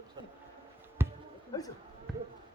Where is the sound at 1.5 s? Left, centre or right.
Centre.